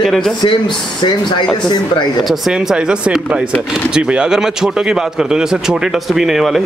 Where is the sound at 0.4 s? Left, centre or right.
Left.